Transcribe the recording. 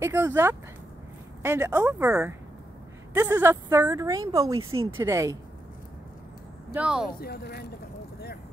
It goes up and over. This is a third rainbow we've seen today. No. There's the other end of it over there.